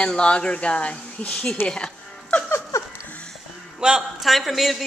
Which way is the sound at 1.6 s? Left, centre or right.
Centre.